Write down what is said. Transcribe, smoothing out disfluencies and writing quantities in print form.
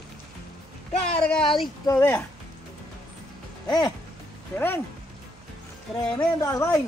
Cargadito, vea. ¿Se ven? Tremendas vainas.